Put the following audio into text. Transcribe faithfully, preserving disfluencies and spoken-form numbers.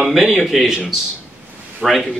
On many occasions, rank of